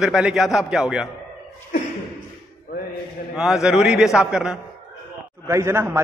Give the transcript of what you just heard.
देर पहले क्या था, अब क्या हो गया? हाँ ज़रूरी भी है साफ करना। तो गाइस है ना हमारे।